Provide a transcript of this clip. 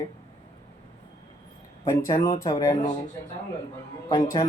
9594 95.